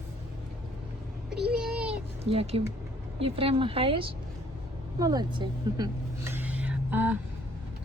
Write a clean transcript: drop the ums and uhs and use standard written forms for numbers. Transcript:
Привіт! Яків, Єфрем, махаєш? Молодці. А.